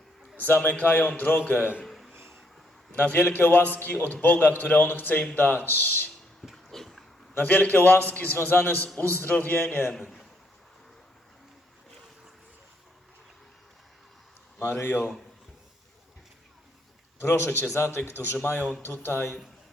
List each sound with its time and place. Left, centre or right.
0.3 s a man's voice: left
1.8 s a sound: centre
2.1 s vehicle: right
3.0 s a man's voice: left
4.2 s a man's voice: left
6.4 s dog: centre
7.3 s a man's voice: left
8.1 s a man's voice: left
9.6 s speech: left
14.8 s speech: left
17.2 s speech: left
18.4 s a man's voice: left
18.8 s speech: left